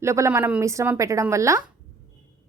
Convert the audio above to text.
లోపల మనం మిశ్రమం పెట్టడం వల్ల.